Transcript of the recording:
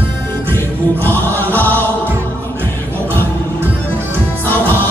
อยู่เคียงภูผาลาวแม่ของกัน สาวหา